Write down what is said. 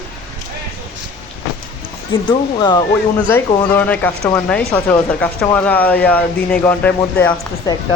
কিন্তু ওই অনুযায়ী কোনো ধরনের কাস্টমার নাই। সচরাচর কাস্টমার দিনে ঘন্টার মধ্যে আসতেছে একটা।